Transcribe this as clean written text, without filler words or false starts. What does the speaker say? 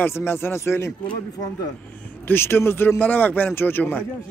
Ben sana söyleyeyim. Kola bir fanta. Düştüğümüz durumlara bak benim çocuğuma.